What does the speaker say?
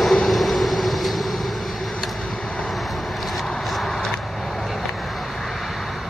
(no speech)